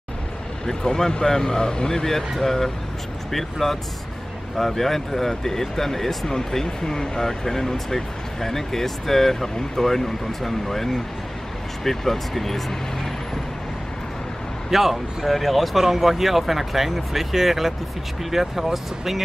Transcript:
Willkommen beim Uniwirt Spielplatz. Während die Eltern essen und trinken, können unsere kleinen Gäste herumtollen und unseren neuen Spielplatz genießen. Ja, und die Herausforderung war hier, auf einer kleinen Fläche relativ viel Spielwert herauszubringen.